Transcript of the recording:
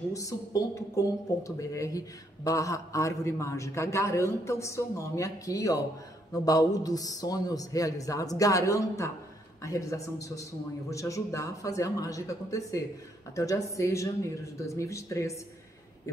russo.com.br/arvoremagica. Garanta o seu nome aqui, ó, no baú dos sonhos realizados. Garanta a realização do seu sonho. Eu vou te ajudar a fazer a mágica acontecer. Até o dia 6 de janeiro de 2023, eu